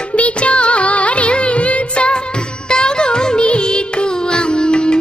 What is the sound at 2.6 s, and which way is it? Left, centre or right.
Music, left.